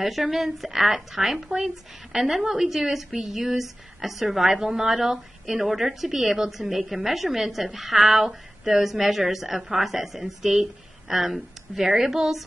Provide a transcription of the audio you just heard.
Measurements at time points, and then what we do is we use a survival model in order to be able to make a measurement of how those measures of process and state variables.